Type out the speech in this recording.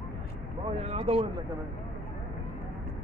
يعني على دوامنا كمان.